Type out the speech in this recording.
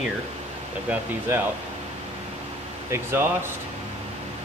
Here, I've got these out. Exhaust.